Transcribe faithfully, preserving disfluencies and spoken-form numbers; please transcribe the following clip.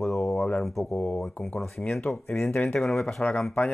Puedo hablar un poco con conocimiento. Evidentemente que no me he pasado la campaña.